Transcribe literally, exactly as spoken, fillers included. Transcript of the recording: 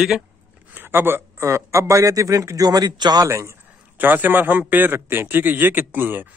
ठीक है। अब अब बारी आती है फ्रेंड जो हमारी चाल है, जहां से हमारा हम पैर रखते हैं, ठीक है, ये कितनी है।